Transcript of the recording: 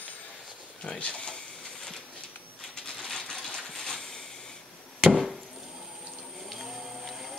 Right.